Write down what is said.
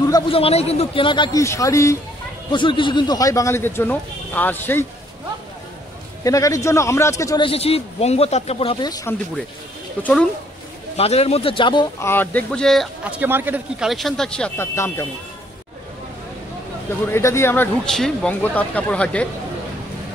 দুর্গাপুজো মানেই কিন্তু কেনাকাটি, শাড়ি, প্রচুর কিছু কিন্তু হয় বাঙালিদের জন্য। আর সেই কেনাকাটির জন্য আমরা আজকে চলে এসেছি বঙ্গ তাঁত কাপড় হাটে শান্তিপুরে। তো চলুন বাজারের মধ্যে যাব আর দেখবো যে আজকে মার্কেটের কি কালেকশন থাকছে আর তার দাম কেমন। দেখুন, এটা দিয়ে আমরা ঢুকছি বঙ্গ তাঁত কাপড় হাটে।